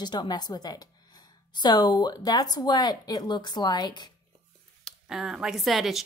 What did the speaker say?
Just don't mess with it. So that's what it looks like. Like I said, it's